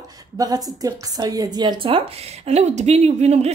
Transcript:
باغا تدي القصريه ديالتها على ود بيني وبينهم غير.